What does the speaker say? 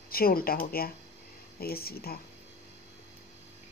6 उल्टा हो गया, ये सीधा।